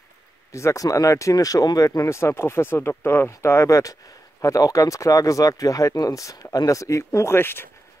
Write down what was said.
Die sachsen-anhaltinische Umweltministerin Professor Dr. Dalbert hat auch ganz klar gesagt, wir halten uns an das EU-Recht.